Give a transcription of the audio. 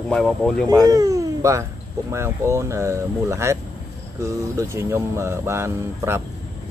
ម៉ែបងប្អូនយើងបានទេ? បាទ ពុកម៉ែបងប្អូន មូលហេតុគឺដូចជាខ្ញុំបានប្រាប់។